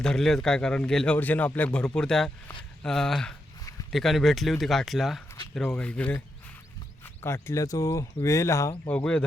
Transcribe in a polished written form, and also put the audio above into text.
धरले आहेत काय, कारण गेल्या वर्षी ना आपल्या भरपूर त्या ठिकाणी भेटली होती काटला. तर बघा इकडे काटल्याचो वेल हा, बघूया.